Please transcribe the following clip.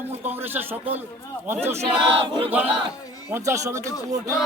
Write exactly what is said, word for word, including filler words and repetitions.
তৃণমূল কংগ্রেসের সকল অঞ্চল সভাপতি, প্রধান, পঞ্চায়েত সমিতির পুরো টিম।